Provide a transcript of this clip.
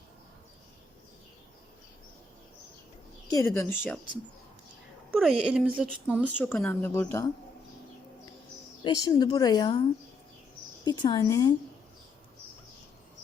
Geri dönüş yaptım. Burayı elimizle tutmamız çok önemli burada. Ve şimdi buraya bir tane.